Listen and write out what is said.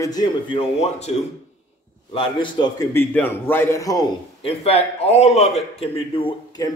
The gym if you don't want to. A lot of this stuff can be done right at home. In fact, all of it can be